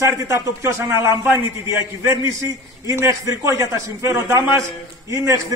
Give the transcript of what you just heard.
Ανεξάρτητα από το ποιος αναλαμβάνει τη διακυβέρνηση, είναι εχθρικό για τα συμφέροντά μας, είναι εχθρικό.